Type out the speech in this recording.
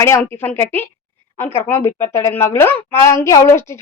ಮಾಡಿ ಅವ್ನು ಟಿಫನ್ ಕಟ್ಟಿ ಅವ್ನು ಕರ್ಕೊಂಡೋಗಿ ಬಿಟ್ಟು ಬರ್ತಾಳೆ ನನ್ನ ಮಗಳು. ಹಂಗೆ ಅವಳು ಅಷ್ಟೇ.